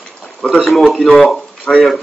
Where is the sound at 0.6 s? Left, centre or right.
Centre.